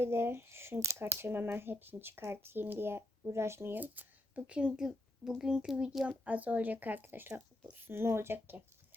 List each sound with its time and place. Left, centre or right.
0.0 s speech: right
3.8 s speech: right; by 6.1 s centre
6.1 s speech: right